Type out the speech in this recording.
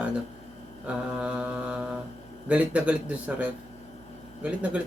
Ano, galit na galit dun sa ref. Galit na galit.